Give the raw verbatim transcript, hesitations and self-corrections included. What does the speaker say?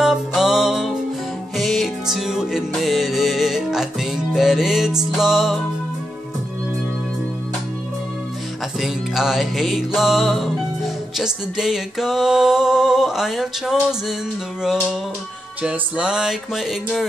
Of. Hate to admit it, I think that it's love. I think I hate love. Just a day ago, I have chosen the road, just like my ignorance.